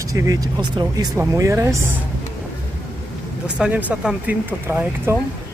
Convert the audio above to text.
Navštíviť ostrov Isla Mujeres. Dostanem sa tam týmto trajektom.